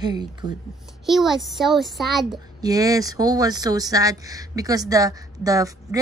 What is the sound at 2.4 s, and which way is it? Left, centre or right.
A woman's voice, centre.